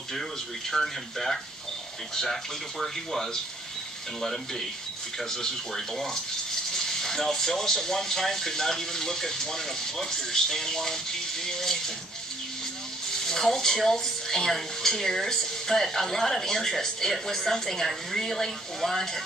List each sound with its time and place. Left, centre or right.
0.7 s speech: centre
2.8 s speech: centre
13.1 s speech: centre